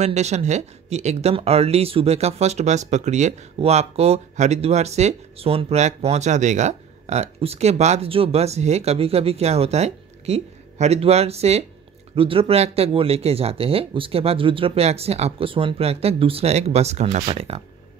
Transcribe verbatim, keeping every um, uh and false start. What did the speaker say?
Recommendation है कि एकदम अर्ली सुबह का फर्स्ट बस पकड़िए, वो आपको हरिद्वार से सोनप्रयाग पहुंचा देगा। उसके बाद जो बस है, कभी कभी क्या होता है कि हरिद्वार से रुद्रप्रयाग तक वो लेके जाते हैं, उसके बाद रुद्रप्रयाग से आपको सोनप्रयाग तक दूसरा एक बस करना पड़ेगा।